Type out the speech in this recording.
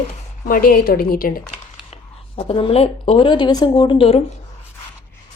മടിയായി തുടങ്ങിയിട്ടുണ്ട്. അപ്പോൾ നമ്മൾ ഓരോ ദിവസം കൂടുന്തോറും.